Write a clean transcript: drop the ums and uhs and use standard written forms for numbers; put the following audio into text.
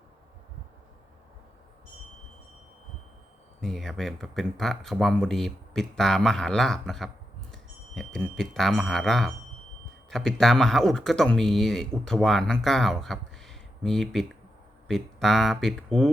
นี่ครับเป็นพระควัมบดีปิดตามหาลาภนะครับ เนี่ยเป็นปิดตามหาลาภ ถ้าปิดตามหาอุดก็ต้องมีอุทวารทั้ง9ครับ มีปิดตาปิดหู